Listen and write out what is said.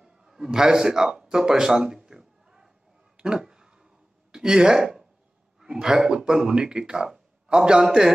भय से आप तो परेशान दिखते हो, है ना। तो ये है भय उत्पन्न होने के कारण। आप जानते हैं।